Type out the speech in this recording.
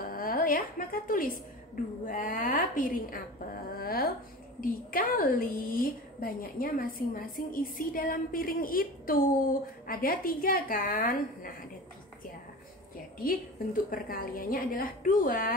Ya, maka tulis 2 piring apel dikali banyaknya masing-masing isi dalam piring itu. Ada 3 kan? Nah, ada 3. Jadi bentuk perkaliannya adalah 2.